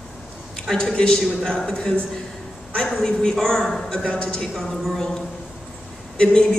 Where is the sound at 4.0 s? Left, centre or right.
Left.